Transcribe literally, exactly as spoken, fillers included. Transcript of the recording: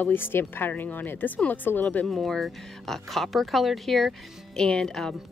Lovely stamped patterning on it. This one looks a little bit more uh, copper colored here, and um,